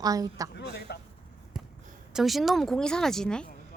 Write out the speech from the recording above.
아, 여기 있다. 정신 너무 공이 사라지네.